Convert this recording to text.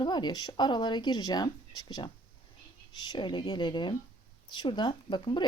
Var ya, şu aralara gireceğim, çıkacağım. Şöyle gelelim. Şuradan bakın buraya.